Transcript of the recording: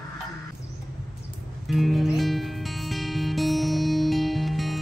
(no speech)